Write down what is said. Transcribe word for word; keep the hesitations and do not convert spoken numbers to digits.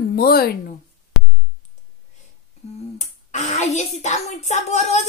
Morno. Hum. Ai, esse tá muito saboroso.